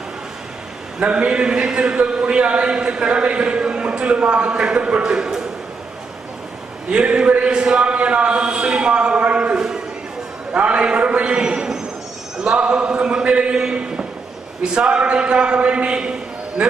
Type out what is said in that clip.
நம் மீது விதித்திருக்கக்கூடிய அனைத்து கடமைகளுக்கும் முற்றிலுமாக கட்டுப்பட்டு இறுதி வரை இஸ்லாமியனாக முஸ்லிமாக வாழ்ந்து நாளை மறுமையில் அல்லாஹுவுக்கு முன்னிலையில் விசாரணைக்காக வேண்டி.